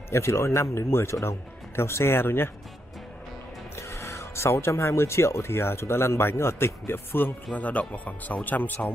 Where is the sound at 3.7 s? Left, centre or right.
Left.